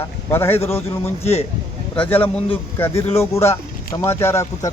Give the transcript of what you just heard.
15 రోజుల నుంచి ప్రజల ముందు కదిరిలో కూడా సమాచార హక్కు.